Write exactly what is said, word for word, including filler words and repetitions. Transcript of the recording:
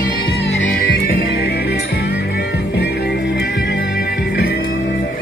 (no speech)